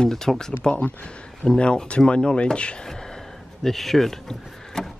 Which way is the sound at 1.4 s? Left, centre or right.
Left.